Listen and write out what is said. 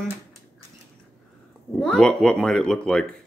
What might it look like?